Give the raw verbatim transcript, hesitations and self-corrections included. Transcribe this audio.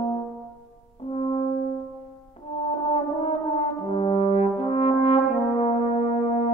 (no speech)